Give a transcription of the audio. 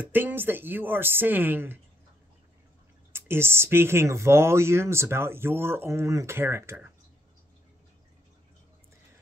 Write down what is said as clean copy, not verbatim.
The things that you are saying is speaking volumes about your own character.